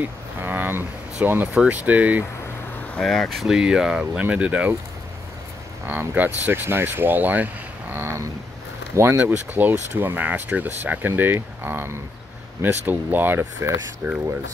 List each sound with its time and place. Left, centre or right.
0.4 s a sound: right
1.2 s speech: right
3.0 s speech: centre
3.5 s speech: centre
5.9 s speech: right
7.9 s a sound: right
8.9 s speech: right
9.2 s speech: right